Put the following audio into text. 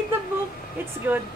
The book, it's good.